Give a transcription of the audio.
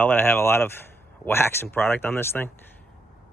That I have a lot of wax and product on this thing.